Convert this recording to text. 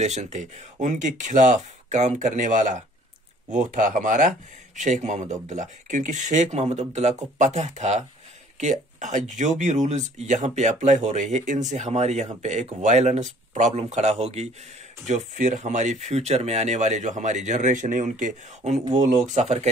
थे, उनके खिलाफ काम करने वाला वो था हमारा शेख मोहम्मद अब्दुल्ला। क्योंकि शेख मोहम्मद अब्दुल्ला को पता था कि जो भी रूल्स यहाँ पे अप्लाई हो रहे हैं, इनसे हमारे यहाँ पे एक वायलेंस प्रॉब्लम खड़ा होगी, जो फिर हमारी फ्यूचर में आने वाले जो हमारी जनरेशन है, वो लोग सफ़र।